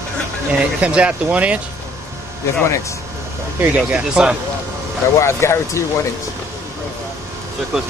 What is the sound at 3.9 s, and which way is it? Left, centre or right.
Speech, centre.